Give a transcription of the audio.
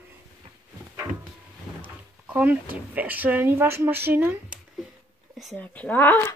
Kommt die Wäsche in die Waschmaschine. Ist ja klar.